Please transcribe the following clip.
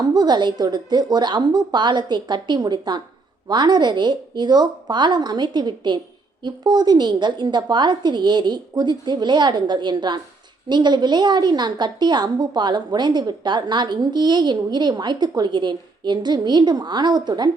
அம்புகளை தொடுத்து ஒரு அம்பு பாலத்தை கட்டி முடித்தான். வானரரே, இதோ பாலம் அமைத்து விட்டேன். இப்போது நீங்கள் இந்த பாலத்தில் ஏறி குதித்து விளையாடுங்கள் என்றான். நீங்கள் விளையாடி நான் கட்டிய அம்பு பாலம் உடைந்துவிட்டால் நான் இங்கேயே என் உயிரை மாய்த்துக் கொள்கிறேன் என்று மீண்டும் ஆணவத்துடன்.